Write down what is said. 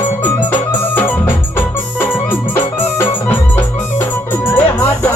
એ હા.